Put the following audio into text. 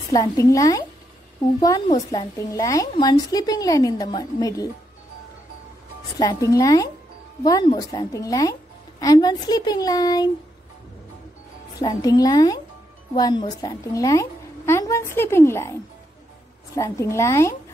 Slanting line, one more slanting line, one sleeping line in the middle. Slanting line, one more slanting line and one sleeping line. Slanting line, one more slanting line and one sleeping line. Slanting line,